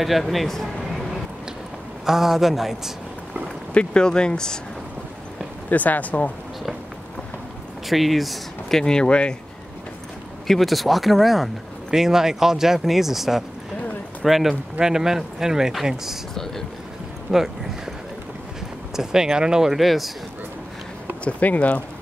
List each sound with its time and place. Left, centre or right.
0.0 s speech: centre
2.0 s speech: centre
3.7 s speech: centre
5.7 s speech: left
7.9 s speech: centre; by 9.3 s left
10.4 s speech: centre
17.3 s a sound: centre
18.9 s speech: centre
21.2 s speech: left